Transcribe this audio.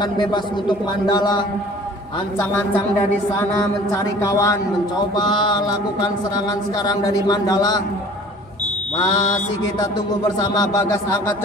Bebas untuk Mandala. Ancang-ancang dari sana mencari kawan, mencoba lakukan serangan sekarang dari Mandala. Masih kita tunggu bersama. Bagas angkat.